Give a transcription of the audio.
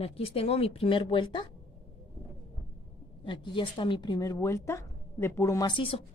Aquí tengo mi primer vuelta. Aquí ya está mi primer vuelta de puro macizo.